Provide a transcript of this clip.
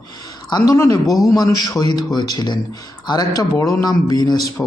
আন্দোলনে বহু মানুষ শহীদ হয়েছিলেন। আর একটা বড় নাম বিনেশ।